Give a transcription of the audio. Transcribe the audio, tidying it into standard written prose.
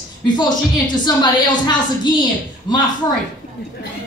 Before she enters somebody else's house again, my friend.